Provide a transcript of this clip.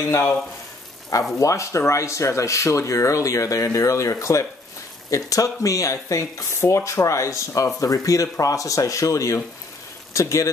Now, I've washed the rice here as I showed you earlier there in the earlier clip. It took me, I think, 4 tries of the repeated process I showed you to get it.